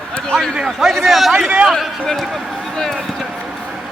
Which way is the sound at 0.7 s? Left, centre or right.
Centre.